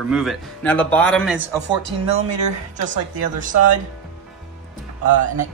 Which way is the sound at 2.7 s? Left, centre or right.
Right.